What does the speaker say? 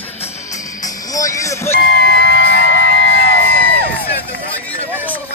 We want you to put.